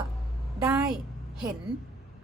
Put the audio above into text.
ได้เห็น